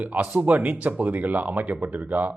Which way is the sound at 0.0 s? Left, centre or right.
Right.